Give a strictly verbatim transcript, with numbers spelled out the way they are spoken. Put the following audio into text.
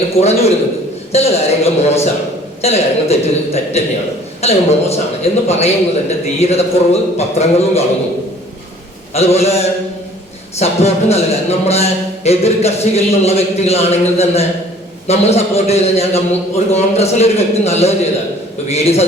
കുറഞ്ഞു വരുന്നുണ്ട്. ചില കാര്യങ്ങൾ മോശമാണ്, ചില കാര്യങ്ങൾ തെറ്റ് തെറ്റ് തന്നെയാണ്, അല്ലെങ്കിൽ മോശമാണ് എന്ന് പറയുന്നതിന്റെ ധീരതക്കുറവ് പത്രങ്ങളിലും കാണുന്നു. അതുപോലെ സപ്പോർട്ട് നൽകാൻ നമ്മുടെ എതിർ കക്ഷികളിലുള്ള വ്യക്തികളാണെങ്കിൽ തന്നെ നമ്മൾ സപ്പോർട്ട് ചെയ്ത, ഞാൻ കമ്മ്യൂ- ഒരു കോൺഗ്രസ്സിലെ ഒരു വ്യക്തി നല്ലത് ചെയ്താൽ, ഇപ്പൊ വി ഡി.